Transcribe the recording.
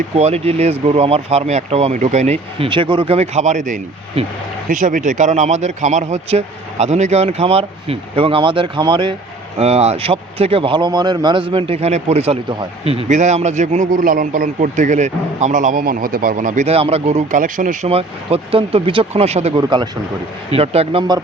Quality less গরু আমার ফার্মে একটাও আমি ঢোকাই নেই, সে গরুকে আমি খাবারই দেইনি। হিসাব এটাই, কারণ আমাদের খামার হচ্ছে আধুনিকায়ন খামার এবং আমাদের খামারে সব থেকে ভালো মানের ম্যানেজমেন্ট এখানে পরিচালিত হয়। বিধায় আমরা যে কোনো গরু লালন পালন করতে গেলে আমরা লাভবান হতে পারবো না। বিধায় আমরা গরু কালেকশনের সময় অত্যন্ত বিচক্ষণার সাথে গরু কালেকশন করি। এটা ট্যাগ নাম্বার।